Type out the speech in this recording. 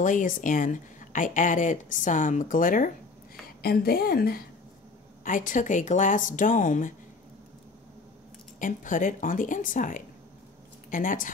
Glaze in, I added some glitter, and then I took a glass dome and put it on the inside. And that's